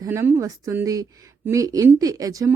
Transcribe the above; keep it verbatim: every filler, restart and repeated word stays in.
ధనం వస్తుంది. మీ ఇంటి యజమా.